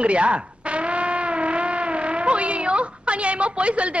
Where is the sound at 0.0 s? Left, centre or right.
Right.